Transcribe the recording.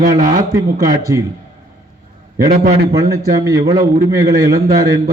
அதிமுக ஆட்சியில் எடப்பாடி பழனிசாமி எவ்வளவு உரிமைகளை இழந்தார் என்பது.